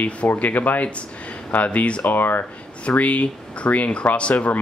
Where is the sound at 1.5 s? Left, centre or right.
Left.